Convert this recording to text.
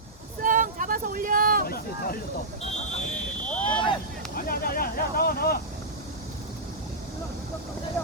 북성 잡아서 올려. 나이스, 다 흘렸다. 아니야, 나와, 나와.